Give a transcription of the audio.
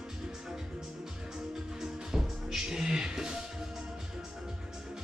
4.